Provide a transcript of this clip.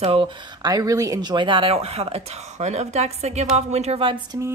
So I really enjoy that. I don't have a ton of decks that give off winter vibes to me.